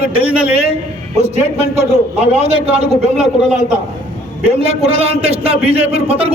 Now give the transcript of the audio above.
ಡೆಲ್ಲಿನಲ್ಲಿ ಒಂದು ಸ್ಟೇಟ್ಮೆಂಟ್ ಕೊಟ್ಟರು, ನಾವು ಯಾವುದೇ ಕಾರಣಕ್ಕೂ ಬೆಂಬಲ ಕೊಡಲ್ಲ ಅಂತ. ಬೆಂಬಲ ಕೊಡಲ್ಲ ಅಂತ ತಕ್ಷಣ ಬಿಜೆಪಿ ಪತ್ರ.